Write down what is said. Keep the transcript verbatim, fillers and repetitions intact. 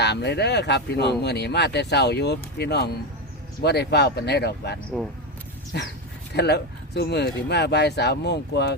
ตามเลยเด้อครับ พี่น้อง อืม มื้อนี้มาแต่เช้าอยู่พี่น้องบ่ได้ฟ้าวปานใดดอกบัด อืม แต่ละซุมื้อสิมาบ่ายสามโมงกว่า